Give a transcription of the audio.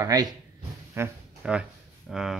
Hay ha. Rồi.